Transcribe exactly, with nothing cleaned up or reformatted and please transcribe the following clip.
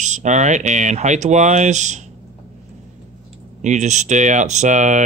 All right, and height-wise, you just stay outside.